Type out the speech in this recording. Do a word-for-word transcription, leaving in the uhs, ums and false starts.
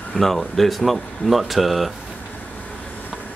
Now, there's not, not uh,